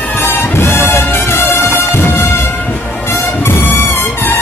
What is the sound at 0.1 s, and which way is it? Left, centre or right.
Music, left.